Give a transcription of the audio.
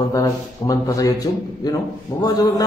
Kumanta sa YouTube. Mabuhat na.